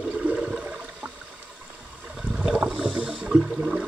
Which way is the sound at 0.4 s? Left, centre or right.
Centre.